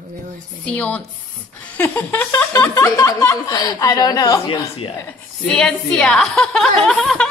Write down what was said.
Science. How do you say science? I don't know. Ciencia. Ciencia.